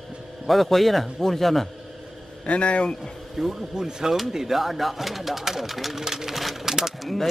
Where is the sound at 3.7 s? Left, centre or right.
Right.